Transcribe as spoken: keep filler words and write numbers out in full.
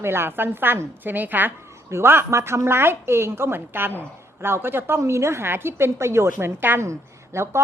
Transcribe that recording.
เวลาสั้นๆ ใช่ไหมคะ หรือว่ามาทำไลฟ์เองก็เหมือนกัน เราก็จะต้องมีเนื้อหาที่เป็นประโยชน์เหมือนกัน แล้วก็